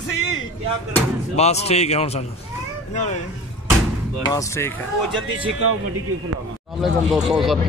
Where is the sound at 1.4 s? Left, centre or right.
Centre.